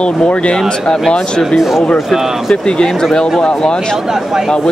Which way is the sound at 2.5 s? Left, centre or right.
Left.